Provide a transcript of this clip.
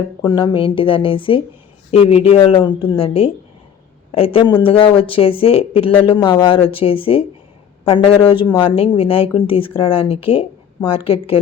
జరుపుకున్నాం ఏంటిది అనేసి ఈ వీడియోలో ఉంటుందండి. అయితే ముందుగా వచ్చేసి పిల్లలు మా వారు వచ్చేసి పండగ రోజు మార్నింగ్ వినాయకుని తీసుకురావడానికి మార్కెట్కి.